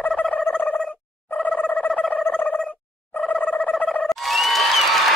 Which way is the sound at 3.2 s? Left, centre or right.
Left.